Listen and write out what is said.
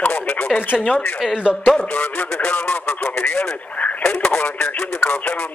El señor, el doctor. Fotografías de cada uno de tus familiares. Esto con la intención de causar un